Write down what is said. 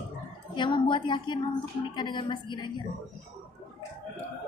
Yang membuat yakin untuk menikah dengan Mas Ginanjar?